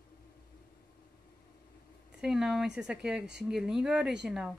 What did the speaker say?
Sei não, hein, se isso aqui é Xing Ling ou é original.